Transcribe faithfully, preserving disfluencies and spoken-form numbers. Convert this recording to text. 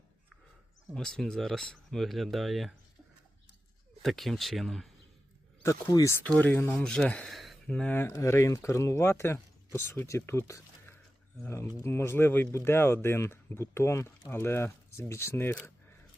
Ось він зараз виглядає таким чином. Таку історію нам вже не реінкарнувати. По суті, тут, можливо, і буде один бутон, але з бічних.